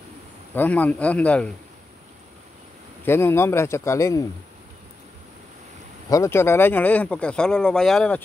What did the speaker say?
Tiene un nombre ese chacalín. Solo chorrereños le dicen porque solo los vallares.